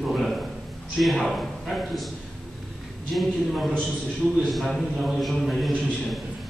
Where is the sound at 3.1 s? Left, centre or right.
Centre.